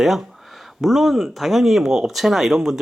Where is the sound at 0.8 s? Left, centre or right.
Centre.